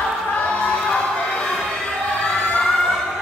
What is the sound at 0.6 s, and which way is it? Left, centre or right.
Crowd, left.